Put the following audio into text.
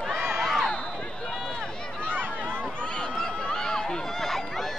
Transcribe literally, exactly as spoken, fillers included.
Yeah, yeah. Dude, it's like a five.